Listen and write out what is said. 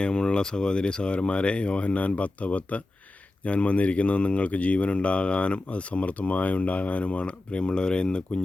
സ്നേഹമുള്ള സഹോദരി സഹോദരന്മാരെ, യോഹന്നാൻ 10:10, ഞാൻ വന്നിരിക്കുന്നത് നിങ്ങൾക്ക് ജീവനുണ്ടാകാനും അത് സമൃദ്ധമായി ഉണ്ടാകാനുമാണ്. പ്രിയമുള്ളവരെ, ഇന്ന് കുഞ്ഞ്.